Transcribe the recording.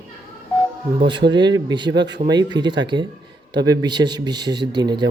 বছরের বেশিরভাগ সময়ই ফ্রি থাকে, তবে বিশেষ বিশেষ দিনে। যেমন।